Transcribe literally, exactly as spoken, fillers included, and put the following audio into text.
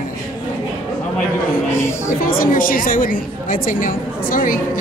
How am I doing, Lenny? If I was in her shoes, I wouldn't. I'd say no. Sorry.